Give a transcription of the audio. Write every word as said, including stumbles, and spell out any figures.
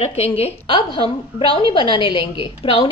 रखेंगे। अब हम ब्राउनी बनाने लेंगे। ब्राउनी।